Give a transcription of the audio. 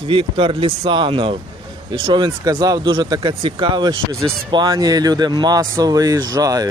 Віктор Лісанов. І що він сказав, дуже таке цікаве, що з Іспанії люди масово виїжджають.